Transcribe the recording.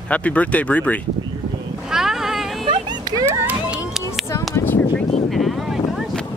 Happy birthday, BriBri. Hi! Thank you so much for bringing that. Oh my gosh.